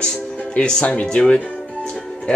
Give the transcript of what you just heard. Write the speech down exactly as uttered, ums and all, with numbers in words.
Each time you do it.